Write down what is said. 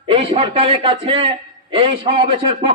এই সরকারের কাছে এই সমাবেশের।